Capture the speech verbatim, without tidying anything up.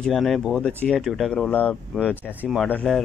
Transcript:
चलाने में बहुत अच्छी है। Toyota Corolla chassis model है।